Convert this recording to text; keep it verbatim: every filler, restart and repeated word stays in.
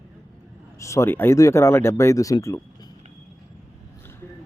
Sorry, ఐదు ఎకరాల డెబ్బై ఐదు సెంట్లు.